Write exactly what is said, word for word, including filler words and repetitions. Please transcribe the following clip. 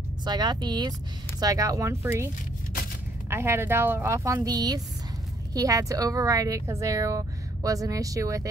So I got these. So I got one free. I had a dollar off on these. He had to override it because there was an issue with it.